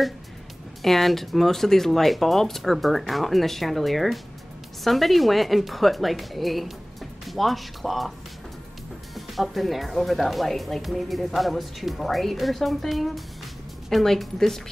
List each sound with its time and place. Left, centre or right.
0.8 s speech: centre
9.1 s a woman's voice: centre